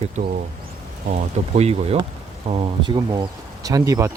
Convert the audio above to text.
또 보이고요. 지금 뭐 잔디밭.